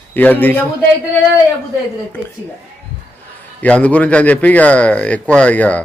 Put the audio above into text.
ఇక అది ఏ బుద్ధి అవుతలేదా, ఏ బుద్ధి అవుతలేదు తెచ్చిగా. ఇక అందు గురించి అని చెప్పి ఇక ఎక్కువ ఇక.